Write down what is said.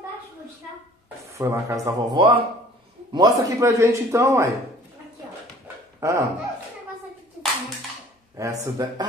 Foi lá na casa da vovó? Mostra aqui pra gente então, aí. Aqui, ó. Ah. Esse negócio aqui que fecha. Essa da...